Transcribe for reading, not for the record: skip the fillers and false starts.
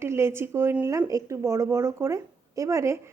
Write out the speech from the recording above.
লেচি করে নিলাম একটু বড় বড় করে। এবারে।